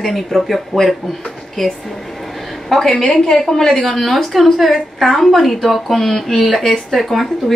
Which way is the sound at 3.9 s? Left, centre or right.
Centre.